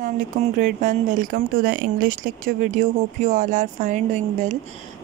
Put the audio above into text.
Assalamualaikum grade 1, welcome to the English lecture video. Hope you all are fine, doing well.